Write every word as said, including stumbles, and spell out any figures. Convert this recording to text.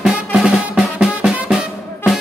(no speech)